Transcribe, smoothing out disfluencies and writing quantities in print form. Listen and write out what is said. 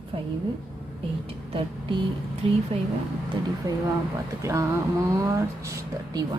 5 8 30 3 5 35 பார்த்துக்கலாம். March 31.